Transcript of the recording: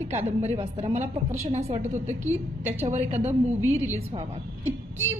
ती कादंबरी वाचताना मला प्रकर्षाने असं वाटत होतं की त्याच्यावर एखादा मूवी रिलीज व्हावा, इतकी.